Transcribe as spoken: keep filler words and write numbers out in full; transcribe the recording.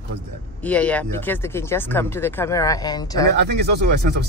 Because that. Yeah, yeah, Yeah. because they can just come to the camera and. Uh, I mean, I think it's also a sense of.